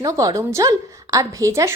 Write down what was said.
গরম জল আর ভেজা।